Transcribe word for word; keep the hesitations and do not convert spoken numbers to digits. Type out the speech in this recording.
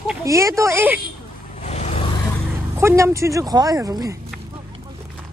ये तो ए ཁོ ཉམ ཆུང ཆུང ག ཡ རུ མེ।